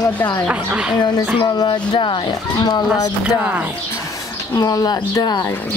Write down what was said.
Молодая, она у нас молодая, молодая, молодая.